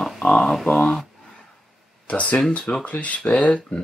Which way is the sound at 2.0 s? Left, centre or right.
Left.